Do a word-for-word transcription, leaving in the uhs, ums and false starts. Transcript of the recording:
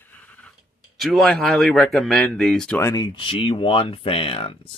Do I highly recommend these to any G one fans?